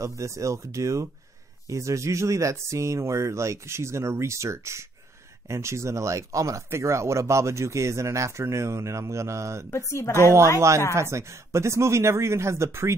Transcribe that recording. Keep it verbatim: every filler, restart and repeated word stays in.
Of this ilk do is there's usually that scene where like she's gonna research and she's gonna like, I'm gonna figure out what a Babadook is in an afternoon, and I'm gonna But see, but go I like online and find something. But this movie never even has the pre.